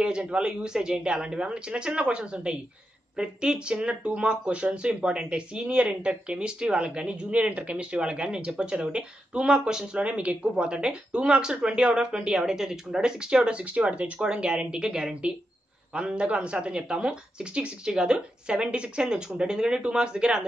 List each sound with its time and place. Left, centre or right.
0.0 s speech: right
10.0 s speech: right